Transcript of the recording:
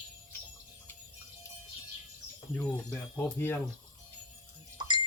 อยู่แบบพอเพียง